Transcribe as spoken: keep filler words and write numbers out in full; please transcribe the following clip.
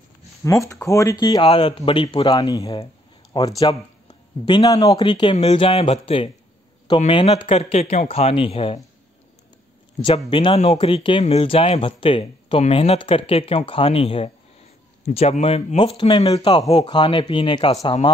मुफ्तखोरी की आदत बड़ी पुरानी है, और जब बिना नौकरी के मिल जाएं भत्ते तो मेहनत करके क्यों खानी है। जब बिना नौकरी के मिल जाएं भत्ते तो मेहनत करके क्यों खानी है। जब मैं मुफ्त में मिलता हो खाने पीने का सामान।